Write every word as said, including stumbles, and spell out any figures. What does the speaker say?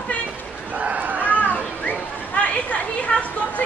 Uh, is that he has got to.